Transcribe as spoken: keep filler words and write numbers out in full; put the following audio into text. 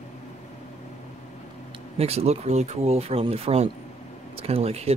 Makes it look really cool from the front. It's kinda like hidden.